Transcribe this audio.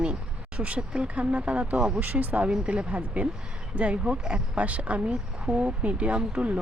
সর্ষের তেল খান না তারা তো অবশ্যই সয়াবিন তেলে ভাজবেন। যাই হোক, এক পাশ আমি খুব মিডিয়াম টু।